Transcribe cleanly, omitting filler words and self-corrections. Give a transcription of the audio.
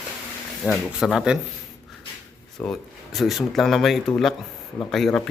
Ayan, buksan natin. So smooth lang naman yung itulak. Walang kahirap.